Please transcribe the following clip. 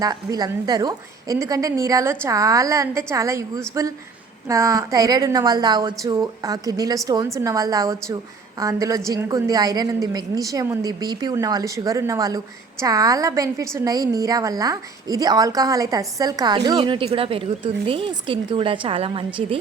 వీళ్ళందరూ. ఎందుకంటే నీరాలో చాలా అంటే చాలా యూస్ఫుల్. థైరాయిడ్ ఉన్న వాళ్ళు తాగొచ్చు, కిడ్నీలో స్టోన్స్ ఉన్న వాళ్ళు తాగొచ్చు. అందులో జింక్ ఉంది, ఐరన్ ఉంది, మెగ్నీషియం ఉంది. బీపీ ఉన్న వాళ్ళు, షుగర్ ఉన్న వాళ్ళు, చాలా బెనిఫిట్స్ ఉన్నాయి నీరా వల్ల. ఇది ఆల్కహాల్ అయితే అస్సలు కాదు. ఇమ్యూనిటీ కూడా పెరుగుతుంది, స్కిన్కి కూడా చాలా మంచిది.